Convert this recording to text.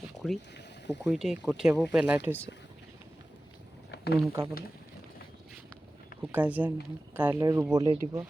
পুখুৰীতে কঠীয়াবোৰ পেলাই থৈছে নুশুকাবলৈ, শুকাই যায় নহয়, কাইলৈ ৰুবলৈ দিব।